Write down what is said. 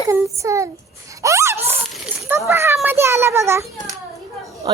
चल. ए पप्पा, हा मध्ये आला बघा.